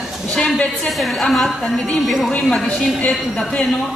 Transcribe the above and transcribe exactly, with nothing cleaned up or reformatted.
בשם בית ספר אל-אמל, תלמידים והורים מגישים את תודתנו.